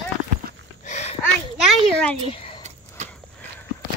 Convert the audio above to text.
Alright, now you're ready.